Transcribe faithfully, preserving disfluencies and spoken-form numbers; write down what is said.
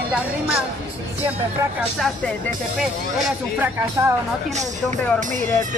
En las rimas siempre fracasaste, D C P, eres un fracasado, no tienes dónde dormir. El